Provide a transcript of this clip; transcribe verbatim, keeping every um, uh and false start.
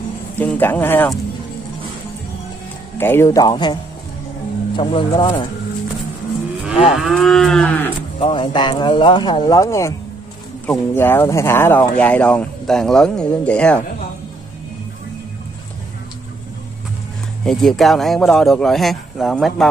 Chân cẳng nè thấy không? Cậy đuôi tròn ha. Xong lưng của nó nè. À, con này tàn lớn lớn nha. Thùng dạo thả đòn dài đòn tàn lớn như anh chị thấy không? Thì chiều cao nãy em mới đo được rồi ha, là mét ba.